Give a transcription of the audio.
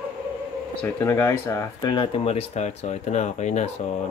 So ito na guys, after natin ma-restart, so ito na, okay na. So